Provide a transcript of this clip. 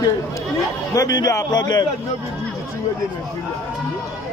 No be our problem. No be do the thing wey dey Nigeria.